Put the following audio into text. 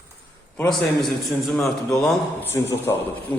Burası evimizin 3-cü mərtəbədə olan 3-cü otaqdır. Bütün